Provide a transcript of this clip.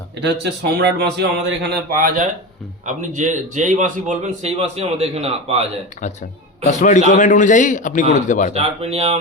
এটা হচ্ছে সম্রাট বাঁশিও আমাদের এখানে পাওয়া যায়। আপনি যেই বাঁশি বলবেন সেই বাঁশি আমাদের এখানে পাওয়া যায়। আচ্ছা, কাস্টমার রিকোয়ারমেন্ট অনুযায়ী আপনি করে দিতে পারবেন। Star premium.